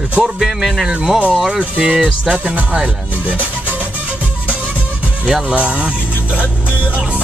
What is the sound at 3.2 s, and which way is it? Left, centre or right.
Speech, right.